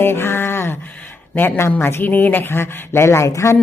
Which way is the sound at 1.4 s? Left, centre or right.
Left.